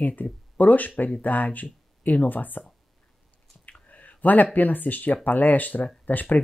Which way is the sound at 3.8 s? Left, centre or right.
Left.